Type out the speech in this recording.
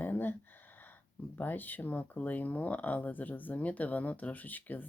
Мене бачимо клеймо, але зрозуміти, воно трошечки.